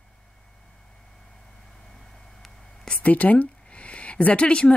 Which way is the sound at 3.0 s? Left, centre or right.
Left.